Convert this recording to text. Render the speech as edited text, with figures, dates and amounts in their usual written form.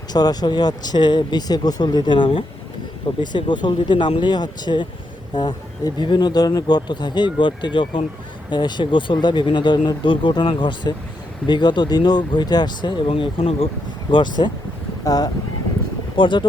সরাসরি হচ্ছে বিচে গোসল দিতে নামে। তো বিচে গোসল দিতে নামলেই হচ্ছে এই বিভিন্ন ধরনের গর্ত থাকে। এই গর্তে যখন সে গোসল দেয়, বিভিন্ন ধরনের দুর্ঘটনা ঘটছে, বিগত দিনেও ঘটে আসছে এবং এখনও ঘটছে। পর্যটক।